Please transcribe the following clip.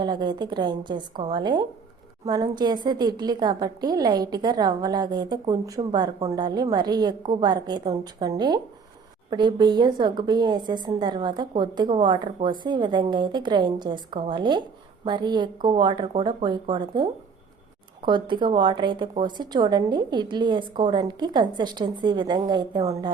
ఎలాగైతే గ్రైండ్ చేసుకోవాలి. మనం చేసేది ఇడ్లీ కాబట్టి లైట్గా రవ్వలాగైతే కొంచెం బరక ఉండాలి, మరీ ఎక్కువ బరక అయితే ఉంచకండి. ఇప్పుడు ఈ బియ్యం సగ్గు బియ్యం వేసేసిన తర్వాత కొద్దిగా వాటర్ పోసి ఈ విధంగా అయితే గ్రైండ్ చేసుకోవాలి. మరీ ఎక్కువ వాటర్ కూడా పోయకూడదు. కొద్దిగా వాటర్ అయితే పోసి చూడండి, ఇడ్లీ వేసుకోవడానికి కన్సిస్టెన్సీ విధంగా అయితే ఉండాలి.